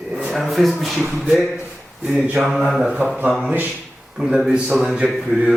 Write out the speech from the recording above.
Enfes bir şekilde camlarla kaplanmış. Burada bir salıncak görüyoruz.